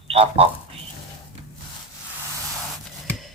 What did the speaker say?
ครับผม